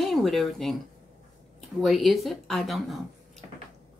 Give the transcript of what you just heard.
Came with everything. Where is it? I don't know.